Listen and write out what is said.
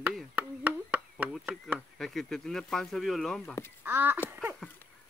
Día. Puchica, es que usted tiene panza violomba. Ah.